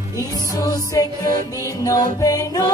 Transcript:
Iisuse, când din nou pe noi.